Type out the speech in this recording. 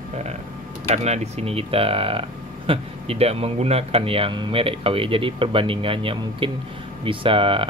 Karena di sini kita tidak menggunakan yang merek KW, jadi perbandingannya mungkin bisa